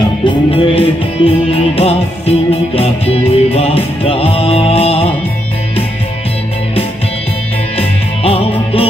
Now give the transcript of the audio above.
Puhe tulva suuta kuivahtaa. Auto.